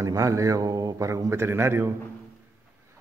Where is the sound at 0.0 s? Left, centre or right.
Right.